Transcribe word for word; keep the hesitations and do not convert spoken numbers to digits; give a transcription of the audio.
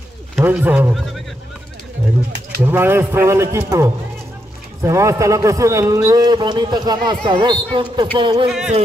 Windsor, el, el maestro del equipo. Se va hasta la cocina, bonita canasta, dos puntos para Windsor.